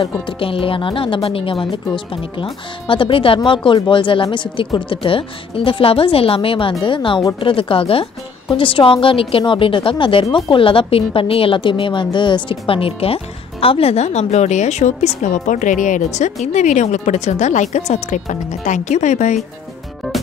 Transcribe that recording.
கொடுத்துருக்கேன் இல்லையா நான், அந்த மாதிரி நீங்கள் வந்து க்ளோஸ் பண்ணிக்கலாம். மற்றபடி தெர்மாக்கோல் பால்ஸ் எல்லாமே சுற்றி கொடுத்துட்டு இந்த ஃப்ளவர்ஸ் எல்லாமே வந்து நான் ஒட்டுறதுக்காக கொஞ்சம் ஸ்ட்ராங்காக நிற்கணும் அப்படின்றதுக்காக நான் தெர்மாக்கோலில் தான் பின் பண்ணி எல்லாத்தையுமே வந்து ஸ்டிக் பண்ணியிருக்கேன். அவ்வளோதான், நம்மளுடைய showpiece flower pot ready ஆகிடுச்சு. இந்த வீடியோ உங்களுக்கு பிடிச்சிருந்தா like and subscribe பண்ணுங்கள். Thank you, bye bye.